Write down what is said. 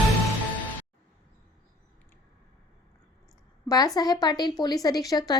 Balasaheb Patil, police अधीक्षक.